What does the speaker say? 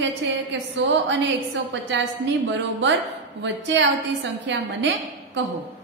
છે કે 100 અને 150ની બરોબર વચ્ચે આવતી સંખ્યા મને કહો.